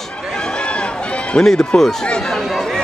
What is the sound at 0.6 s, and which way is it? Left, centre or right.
Run, left.